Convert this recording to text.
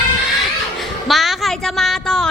มาใครจะมาต่อ